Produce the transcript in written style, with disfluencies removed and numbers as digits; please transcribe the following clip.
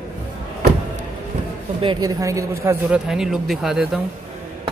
तो बैठ के दिखाने की तो कुछ खास ज़रूरत है नहीं, लुक दिखा देता हूँ।